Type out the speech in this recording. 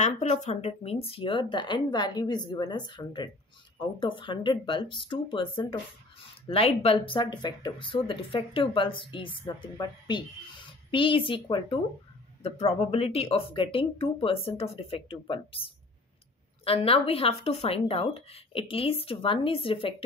Sample of 100 means here the n value is given as 100. Out of 100 bulbs, 2% of light bulbs are defective. So the defective bulbs is nothing but P. P is equal to the probability of getting 2% of defective bulbs. And now we have to find out at least one is defective.